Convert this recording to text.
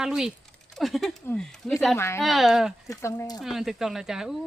ลุย ลุยสวน เออ ถูกต้องแล้ว ถูกต้องแล้วจ้ะ